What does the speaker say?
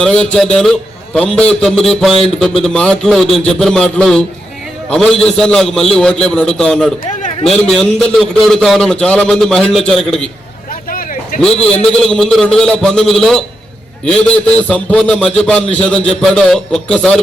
నెరవేర్చాను. నేను 99.9 మాటలు నేను చెప్పిన మాటలు అమలు చేశాను. నాకు మళ్ళీ ఓట్లేమని అడుగుతా ఉన్నాడు. నేను మీ అందరినీ ఒకటే అడుగుతా ఉన్నాను. చాలా మంది మహిళలు వచ్చారు ఇక్కడికి. మీకు ఎన్నికలకు ముందు 2019లో ఏదైతే సంపూర్ణ మద్యపాన నిషేధం చెప్పాడో ఒక్కసారి.